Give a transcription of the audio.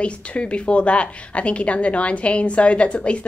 Least two before that, I think in under 19. So that's at least the